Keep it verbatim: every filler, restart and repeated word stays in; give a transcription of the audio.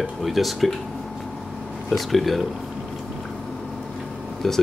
We just scrape, just scrape the other, just a